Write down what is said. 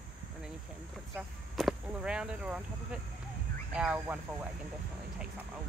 And then you can put stuff all around it or on top of it. Our Wonderfold wagon definitely takes up a